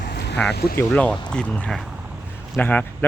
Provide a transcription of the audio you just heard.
หาก๋วยเตี๋ยวหลอดกินค่ะ นะฮะและ